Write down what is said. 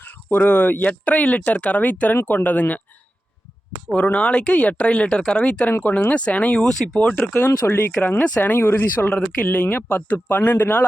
ஒரு 8.5 லிட்டர் கறவைத்திறன் கொண்டதுங்க. ஒரு நாளைக்கு 8.5 லிட்டர் கறவைத்திறன் கொண்டதுங்க. செனை ஊசி போட்டிருக்குதுன்னு சொல்லியிருக்கிறாங்க. செனை உறுதி சொல்கிறதுக்கு இல்லைங்க. 10-12 நாள்.